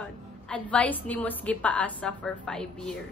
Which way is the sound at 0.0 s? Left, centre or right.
Centre.